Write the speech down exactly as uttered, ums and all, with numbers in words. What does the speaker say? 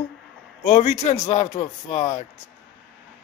Oh, if he turns left, we're fucked.